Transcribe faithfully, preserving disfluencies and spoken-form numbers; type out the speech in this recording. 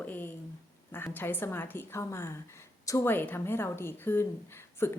เองนะคะใช้สมาธิเข้ามาช่วยทำให้เราดีขึ้น ฝึก